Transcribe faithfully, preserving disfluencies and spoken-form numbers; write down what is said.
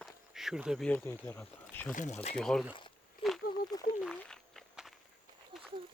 Şurada bir yerdeydi herhalde. Aşağıda mı kaldı? Yukarıda. Baba dokunma.